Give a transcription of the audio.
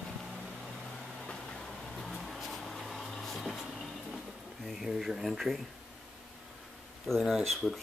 Okay, here's your entry. Really nice wood.